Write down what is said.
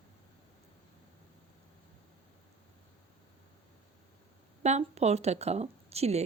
Ben portakal, çilek,